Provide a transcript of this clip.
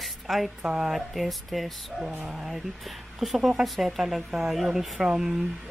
I got is this one. Gusto ko kasi talaga yung from